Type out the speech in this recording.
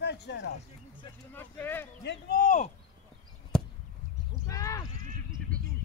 Wejdź teraz! Nie dwóch!